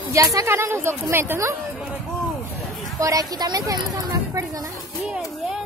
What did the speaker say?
Ya sacaron los documentos, ¿no? Por aquí también tenemos a más personas aquí vendiendo.